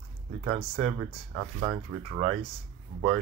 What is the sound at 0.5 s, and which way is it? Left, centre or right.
Speech, right.